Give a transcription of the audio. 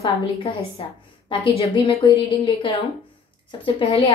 Family का हिस्सा, ताकि जब भी मैं कोई रीडिंग लेकर आऊँ सबसे पहले।